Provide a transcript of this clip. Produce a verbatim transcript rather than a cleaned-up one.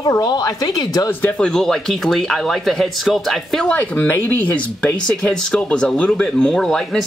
Overall, I think it does definitely look like Keith Lee. I like the head sculpt. I feel like maybe his basic head sculpt was a little bit more likeness.